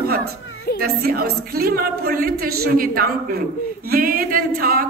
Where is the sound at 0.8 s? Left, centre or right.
Right.